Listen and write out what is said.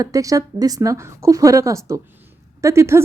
प्रत्यक्षात दिसणं खूप फरक असतो. तर तिथं.